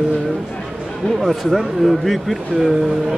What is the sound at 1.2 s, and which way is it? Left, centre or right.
Speech, centre.